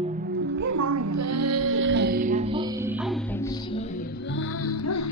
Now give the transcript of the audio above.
Dear Mario, please come to the castle. I have baked a cake for you. Yours.